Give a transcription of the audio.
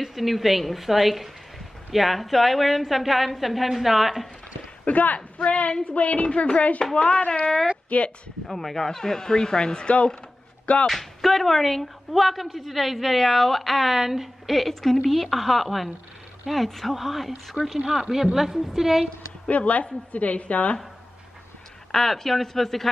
Used to new things, like, yeah, so I wear them sometimes, sometimes not. We got friends waiting for fresh water. Get, oh my gosh, we have three friends. Go, go. Good morning, welcome to today's video, and it's gonna be a hot one. Yeah, it's so hot, it's scorching hot. We have lessons today. We have lessons today, Stella. Fiona's supposed to come.